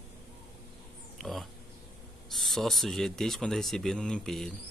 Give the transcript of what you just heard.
Ó, só sujeira desde quando eu recebi, eu não limpei ele.